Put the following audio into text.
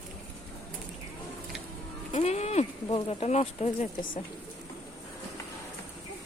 বোরকাটা নষ্ট হয়ে যেতেছে।